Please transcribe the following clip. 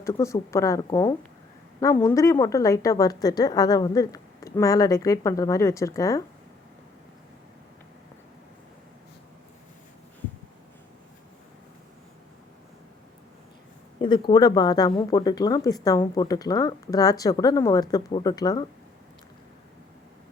சூப்பராக இருக்கும். நான் முந்திரியை மட்டும் லைட்டாக வறுத்துட்டு அதை வந்து மேலே டெக்கரேட் பண்ணுற மாதிரி வச்சுருக்கேன். இது கூட பாதாமும் போட்டுக்கலாம், பிஸ்தாவும் போட்டுக்கலாம், திராட்சை கூட நம்ம வறுத்து போட்டுக்கலாம்.